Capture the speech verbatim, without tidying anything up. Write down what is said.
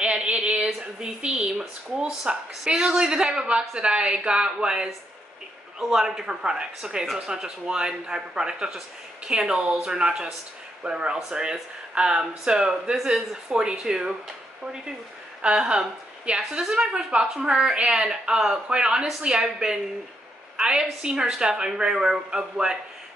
And it is the theme, School Sucks. Basically, the type of box that I got was a lot of different products. Okay, so it's not just one type of product, not just candles or not just whatever else there is. Um, so this is forty-two. forty-two. Um, yeah, so this is my first box from her, and uh, quite honestly, I've been, I have seen her stuff. I'm very aware of what